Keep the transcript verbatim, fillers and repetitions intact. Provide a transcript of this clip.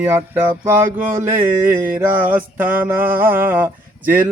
আটটা পাগলের আস্তানা। জেলা।